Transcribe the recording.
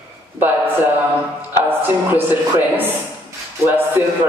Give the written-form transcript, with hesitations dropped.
But as Team Crested Cranes, we are still very